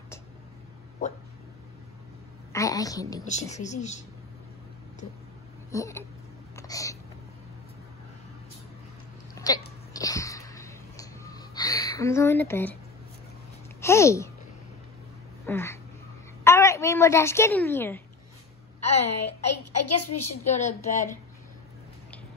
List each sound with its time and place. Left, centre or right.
2.5 s a woman's voice: centre
3.3 s speech: left
5.7 s a sound: centre
9.3 s hiccup: centre
13.7 s a sound: centre
15.4 s a sound: centre
16.4 s speech: centre
19.0 s a child's voice: left
20.4 s speech: left